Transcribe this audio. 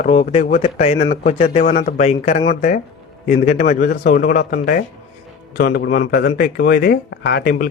Rope దిగిపోతే train వెనక్కి వచ్చేద్దేమో అంత భయంకరంగా ఉంటుంది. ఎందుకంటే మధ్య మధ్యలో సౌండ్ కూడా వస్తుంటాయి. చూడండి, ఇప్పుడు మనం ప్రజెంట్ ఎక్కిపోయేది ఆ టెంపుల్.